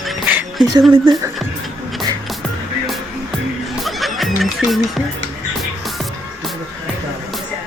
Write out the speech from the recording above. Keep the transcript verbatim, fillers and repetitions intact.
Bisa mo na. Sige.